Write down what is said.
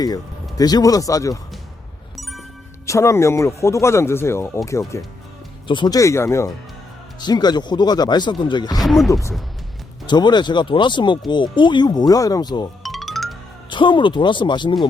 돼지보다 싸죠. 천안 명물 호두과자 드세요. 오케이 오케이. 저 솔직히 얘기하면 지금까지 호두과자 맛있었던 적이 한 번도 없어요. 저번에 제가 도나스 먹고 오 이거 뭐야 이러면서 처음으로 도나스 맛있는 거.